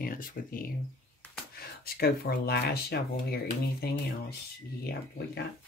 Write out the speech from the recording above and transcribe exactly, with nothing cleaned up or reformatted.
With you. Let's go for a last shuffle here. Anything else? Yep, we got